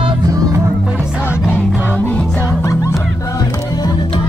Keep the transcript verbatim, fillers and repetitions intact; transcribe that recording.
पैसा।